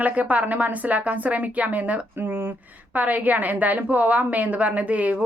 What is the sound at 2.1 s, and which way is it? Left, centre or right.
Speech, right.